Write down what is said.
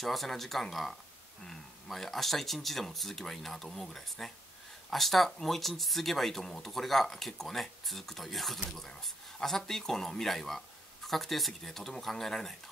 幸せな時間が、まあ、明日一日でも続けばいいなと思うぐらいですね。明日もう一日続けばいいと思うと、これが結構ね続くということでございます。明後日以降の未来は不確定すぎてとても考えられないと。